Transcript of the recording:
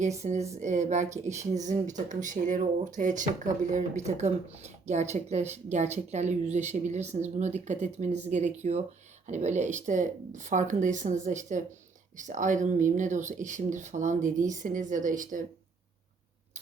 Belki eşinizin bir takım şeyleri ortaya çıkabilir, bir takım gerçeklerle yüzleşebilirsiniz. Buna dikkat etmeniz gerekiyor. Hani böyle işte farkındaysanız da işte ayrılmayayım, ne de olsa eşimdir falan dediyseniz ya da işte.